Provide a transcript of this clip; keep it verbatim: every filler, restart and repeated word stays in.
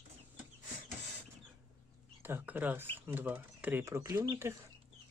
Так, раз, два, три проклюнутих.